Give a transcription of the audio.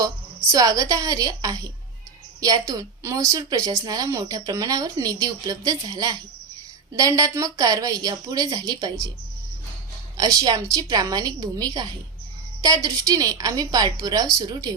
स्वागतार्ह आहे. यातून महसूल प्रशासनाला मोठ्या प्रमाणावर निधी उपलब्ध झाला आहे. दंडात्मक कारवाई यापुढे झाली पाहिजे, अशी आमची प्रामाणिक भूमिका आहे. त्या दृष्टीने आम्ही पाठपुरावा सुरू ठेवू.